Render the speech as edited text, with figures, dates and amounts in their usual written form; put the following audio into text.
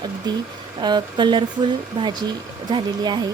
अगदी कलरफुल भाजी झालेली आहे.